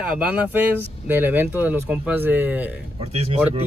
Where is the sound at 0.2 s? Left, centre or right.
Centre.